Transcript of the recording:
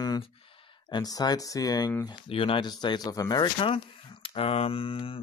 And sightseeing the United States of America.